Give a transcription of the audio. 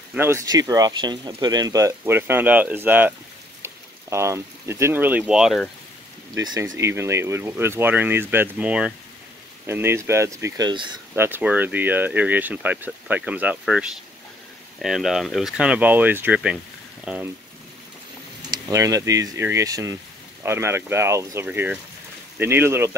And that was the cheaper option I put in, but what I found out is that it didn't really water these things evenly. It was watering these beds more than these beds because that's where the irrigation pipe comes out first. And it was kind of always dripping. I learned that these irrigation automatic valves over here, they need a little